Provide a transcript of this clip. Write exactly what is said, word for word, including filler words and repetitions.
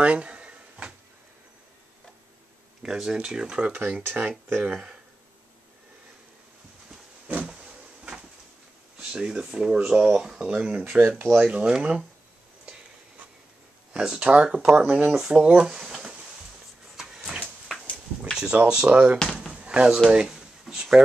Goes into your propane tank there. See, the floor is all aluminum tread plate aluminum. Has a tire compartment in the floor, which is also has a spare.